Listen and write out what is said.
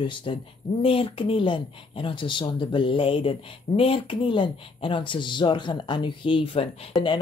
Rusten, neerknielen en onze zonde belijden, neerknielen en onze zorgen aan u geven. En